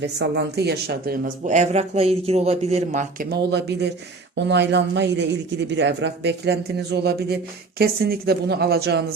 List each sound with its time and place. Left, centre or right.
0.0 s speech: right